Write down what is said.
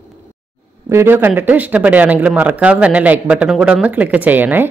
Video കണ്ടിട്ട് ഇഷ്ടപ്പെടുകയാണെങ്കിൽ മറക്കാതെ തന്നെ ലൈക്ക് ബട്ടണും കൂടെ ഒന്ന് ക്ലിക്ക് ചെയ്യണേ.